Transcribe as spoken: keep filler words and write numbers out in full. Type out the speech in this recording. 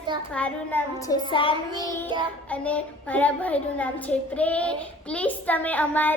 મારું નામ છે સાનવી અને મારા ભાઈનું નામ છે પ્રે. પ્લીઝ તમે અમારી.